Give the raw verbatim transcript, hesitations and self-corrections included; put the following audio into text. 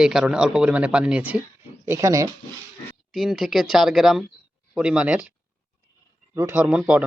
এই কারণে অল্প পরিমাণে পানি নিয়েছি। এখানে তিন থেকে চার গ্রাম পরিমাণের root hormone powder.